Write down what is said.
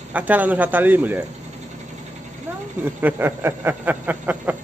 A tela não já tá ali, mulher? Não.